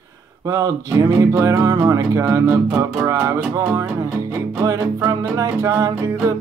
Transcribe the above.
Well, Jimmy played harmonica in the pub where I was born. He played it from the nighttime to the